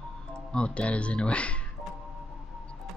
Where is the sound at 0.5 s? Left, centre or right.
Left.